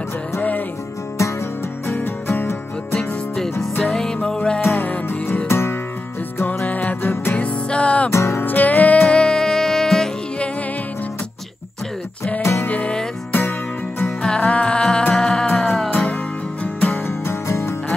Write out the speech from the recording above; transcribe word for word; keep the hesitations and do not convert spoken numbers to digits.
To hang for things to stay the same around here. There's gonna have to be some change, changes. Ah.